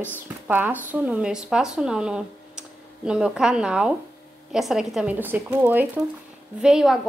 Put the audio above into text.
Espaço, no meu espaço não, no meu canal. Essa daqui também do ciclo 8. Veio agora.